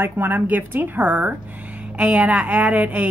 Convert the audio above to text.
Like one I'm gifting her. And I added a